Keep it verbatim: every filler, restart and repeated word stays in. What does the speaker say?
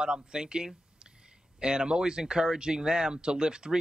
I'm thinking. And I'm always encouraging them to lift three.